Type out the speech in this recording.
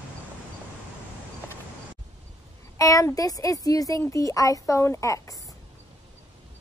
And this is using the iPhone X.